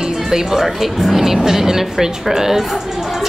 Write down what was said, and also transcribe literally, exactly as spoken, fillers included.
Label our cakes and they put it in the fridge for us.